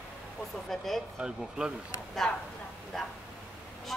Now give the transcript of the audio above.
O să o vedeți. Ai gonflabil? Da, da.